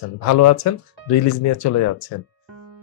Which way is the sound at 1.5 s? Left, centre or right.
Left.